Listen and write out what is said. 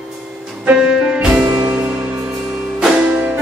(no speech)